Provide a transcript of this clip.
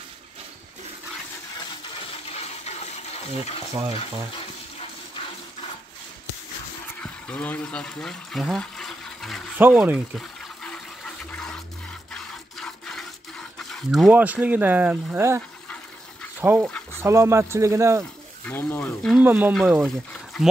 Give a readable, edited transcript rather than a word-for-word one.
Qo'y, qo'y. Ko'rib ko'rsatib. Aha. Sog'oring aka. Yuvoshligidan, ha? Salomatchiligidan muammo yo'q. Umuman muammo yo'q ekan.